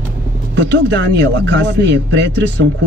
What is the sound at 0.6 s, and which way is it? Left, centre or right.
Speech, right.